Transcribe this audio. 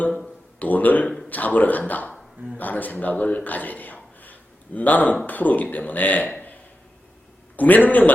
돈을 잡으러 간다 라는 생각을 가져야 돼요. 나는 프로이기 때문에 구매 능력만.